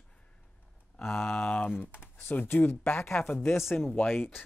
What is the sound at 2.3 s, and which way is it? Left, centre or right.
Speech, left.